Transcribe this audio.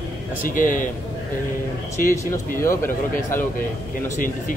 Así que sí nos pidió, pero creo que es algo que nos identifica.